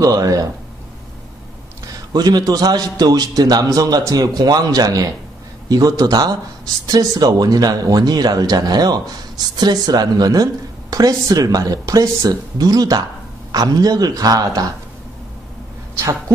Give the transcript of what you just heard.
거예요. 요즘에 또 40대, 50대 남성 같은 경우 공황장애, 이것도 다 스트레스가 원인이라 그러잖아요. 스트레스라는 거는 프레스를 말해요. 프레스, 누르다, 압력을 가하다. 자꾸.